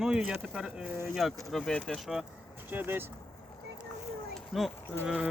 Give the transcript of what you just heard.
Я тепер як робити, що ще десь, ну,